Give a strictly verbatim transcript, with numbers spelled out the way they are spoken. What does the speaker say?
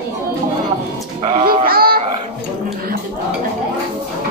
Ah.